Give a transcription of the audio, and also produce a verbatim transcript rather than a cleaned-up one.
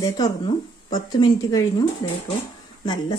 ഇതേ തുറന്നു, പത്ത് മിനിറ്റ് കഴിഞ്ഞു. ഇപ്പോൾ നല്ല.